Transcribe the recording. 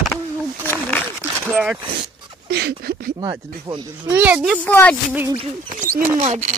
Так. На, телефон держи. Нет, не плачь, снимать.